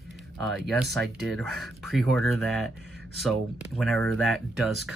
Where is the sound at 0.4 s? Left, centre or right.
Centre.